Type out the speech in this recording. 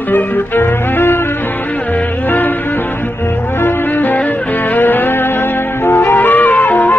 (no speech)